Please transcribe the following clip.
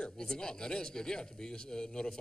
Moving on. That is good, yeah, to be notified.